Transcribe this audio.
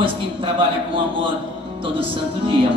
Pois quem trabalha com amor todo santo dia.